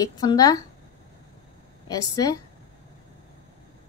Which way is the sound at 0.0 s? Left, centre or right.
Centre.